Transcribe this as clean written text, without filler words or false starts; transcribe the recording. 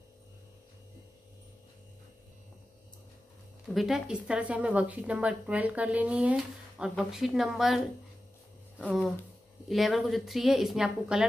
तो बेटा इस तरह से हमें वर्कशीट नंबर 12 कर लेनी है और वर्कशीट नंबर 11 को जो 3 है इसमें आपको कलर।